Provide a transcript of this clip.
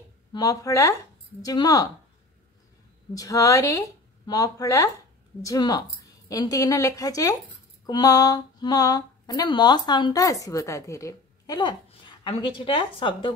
ମ ଫଳା ଜ୍ମ, ଝରେ ମ ଫଳା ଝ୍ମ, ଏମିତିକିନା ଲେଖାଯାଏ। ମ ମ ମାନେ ମ ସାଉଣ୍ଡଟା ଆସିବ ତା ଦେହରେ। ହେଲା, ଆମେ କିଛିଟା ଶବ୍ଦ।